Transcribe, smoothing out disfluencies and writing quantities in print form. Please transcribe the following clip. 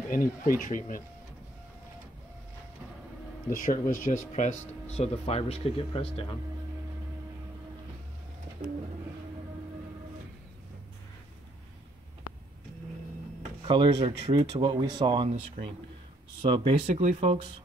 Any pre-treatment. The shirt was just pressed so the fibers could get pressed down. Colors are true to what we saw on the screen. So basically, folks,